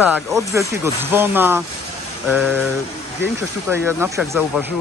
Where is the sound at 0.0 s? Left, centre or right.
Centre.